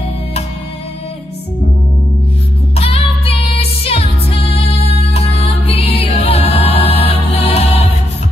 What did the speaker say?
I'll be your shelter, I'll be your armor.